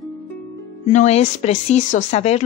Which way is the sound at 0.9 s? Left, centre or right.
Centre.